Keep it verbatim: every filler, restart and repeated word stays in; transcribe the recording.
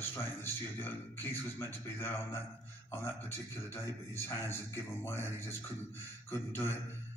Straight in the studio. Keith was meant to be there on that on that particular day, but his hands had given way and he just couldn't couldn't do it.